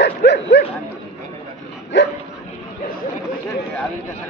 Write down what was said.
આવી રીતે.